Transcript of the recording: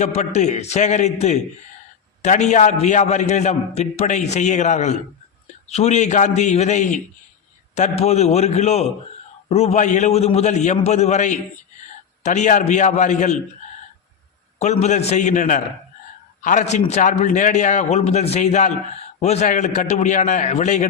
பட்டு சேகரித்து தனியார் வியாபாரிகளிடம் விற்பனை செய்கிறார்கள். சூரியகாந்தி விதை தற்போது ஒரு கிலோ ரூபாய் 70 முதல் 80 வரை தனியார் வியாபாரிகள் கொள்முதல் செய்கின்றனர். அரசின் சார்பில் நேரடியாக கொள்முதல் செய்தால் விவசாயிகளுக்கு கட்டுப்படியான விலை.